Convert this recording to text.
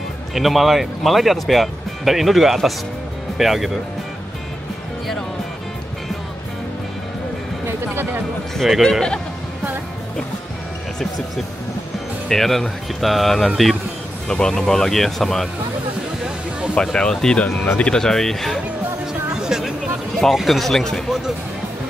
Indo Malay, Malay di atas PH dan Indo juga atas PH gitu. Iya dong. Indo. Ya, ikut-ikut ya. Gue. Ya, sip, sip, sip. Ya, dan kita nanti ngobrol-ngobrol lagi ya sama Vitality dan nanti kita cari Falcons Lynx nih.